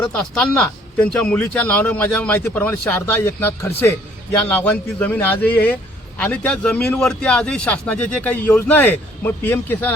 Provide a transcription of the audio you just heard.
करत असताना त्यांच्या मुलीच्या नावानं, माझ्या माहितीप्रमाणे शारदा एकनाथ खडसे या नावाने ती जमीन आजही आहे आणि त्या जमीनवरती आजही शासनाचे जे काही योजना आहे, मग PM किसान.